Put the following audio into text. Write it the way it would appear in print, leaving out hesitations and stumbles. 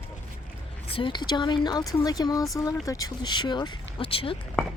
Söğütlü Camii'nin altındaki mağazalar da çalışıyor. Açık.